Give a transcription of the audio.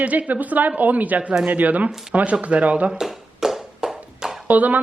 Gelecek ve bu slime olmayacak zannediyordum. Ama çok güzel oldu. O zaman.